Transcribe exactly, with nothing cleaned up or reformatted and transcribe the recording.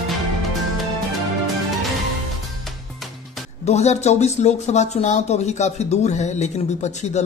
दो हज़ार चौबीस लोकसभा चुनाव तो अभी काफी दूर है, लेकिन विपक्षी दल।